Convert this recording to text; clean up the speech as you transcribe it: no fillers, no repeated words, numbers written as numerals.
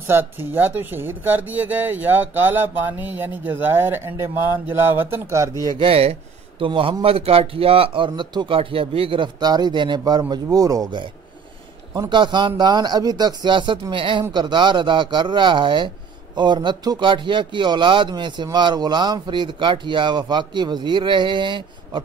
साथी या तो शहीद कर दिए गए या काला पानी यानी जज़ायर अंडमान जला वतन कर दिए गए, तो मोहम्मद काठिया और नत्थू काठिया भी गिरफ्तारी देने पर मजबूर हो गए। उनका ख़ानदान अभी तक सियासत में अहम किरदार अदा कर रहा है और नत्थू काठिया की औलाद में से मार गुलाम फरीद काठिया वफाकी वज़ीर रहे हैं और।